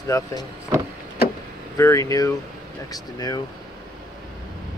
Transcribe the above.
Nothing. Very new, next to new.